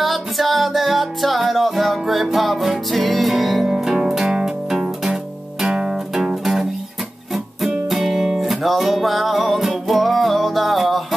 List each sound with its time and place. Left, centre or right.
0.0 s music: centre
3.6 s music: centre
4.8 s guitar: centre
5.7 s music: centre
7.9 s music: centre